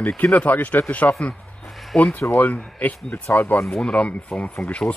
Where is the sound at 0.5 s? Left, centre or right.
Left.